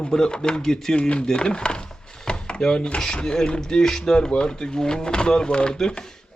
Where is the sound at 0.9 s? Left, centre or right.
Left.